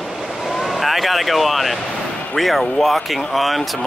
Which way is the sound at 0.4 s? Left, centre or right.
Centre.